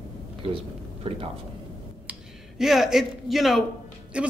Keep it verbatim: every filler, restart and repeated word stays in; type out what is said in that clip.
It was pretty powerful. Yeah, it, you know, it was.